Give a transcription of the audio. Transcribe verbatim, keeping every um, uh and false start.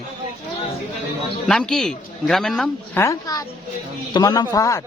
নাম কি? গ্রামের নাম? হ্যাঁ, তোমার নাম ফাহাদ।